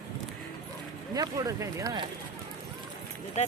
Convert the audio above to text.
यहाँ फोटो खींच लिया है।